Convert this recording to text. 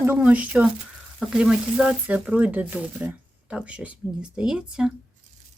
Думаю, що акліматизація пройде добре. Так щось мені здається.